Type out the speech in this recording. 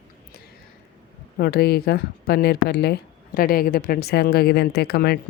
ನೋಡಿರಿ, ಈಗ ಪನ್ನೀರ್ ಪಲ್ಯ ರೆಡಿಯಾಗಿದೆ ಫ್ರೆಂಡ್ಸ್. ಹೆಂಗಾಗಿದೆ ಅಂತೆ ಕಮೆಂಟ್.